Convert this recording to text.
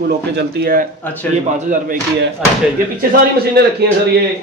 Okay चलती है। अच्छा, ये 5000 रुपए की है। अच्छा, ये पीछे सारी मशीनें रखी हैं सर। ये।